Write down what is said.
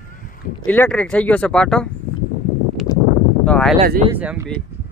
Electric થઈ ગયો છે પાટો. તો હાયલા જઈએ છે એમ બી.